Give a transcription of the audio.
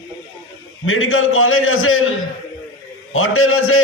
Medical college असेल, hotel असेल.